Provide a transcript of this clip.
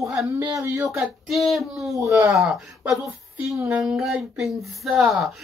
Mare yoka te, Mura, bazofinga ngai mpenza.